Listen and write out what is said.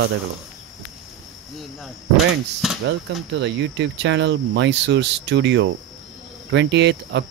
ಧನ್ಯವಾದಗಳು. Friends, welcome to the YouTube channel Mysore Studio. 28th.